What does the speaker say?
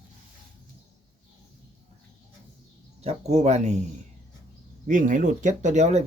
จับคู่บานี่ วิ่งให้หลุดเก็ตตัวเดียวเลย